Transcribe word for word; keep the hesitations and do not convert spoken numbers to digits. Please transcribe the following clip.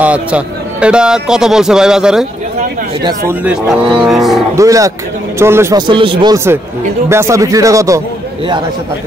আচ্ছা, এটা কত বলছে ভাই বাজারে? এটা চল্লিশ পাঁচচল্লিশ। দুই লাখ চল্লিশ পাঁচচল্লিশ বলছে। বেচা বিক্রিটা কত? এই আড়াইশো।